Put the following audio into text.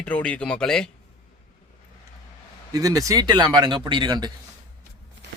ஓடி இருக்கு மக்களே. இது இந்த சீட்டெல்லாம் பாருங்க எப்படி இருக்குண்டு.